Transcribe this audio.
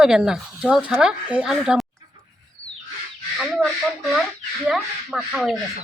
না, জল ছাড়া এই আলুটা, আলু আর কর্নফ্লাওয়ার দিয়া মাখা হয়ে গেছে।